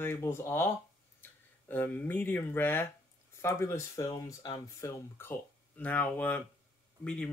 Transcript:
Labels are Medium Rare, Fabulous Films, and Filmcut. Now, Medium